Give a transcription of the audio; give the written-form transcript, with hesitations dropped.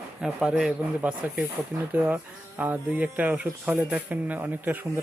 পারে এবং যে বাচ্চাকে প্রতিনিয়ত দুই একটা ওষুধ খাওয়ালে দেখবেন অনেকটা সুন্দর।